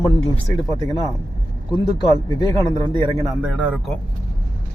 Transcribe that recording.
Left side பார்த்தீங்கன்னா குந்துக்கால் விவேகானந்தர் வந்து இறங்கின அந்த இடம் இருக்கும்.